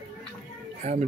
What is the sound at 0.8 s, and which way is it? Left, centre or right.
Speech, right.